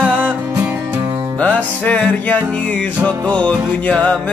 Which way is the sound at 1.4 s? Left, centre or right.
Left.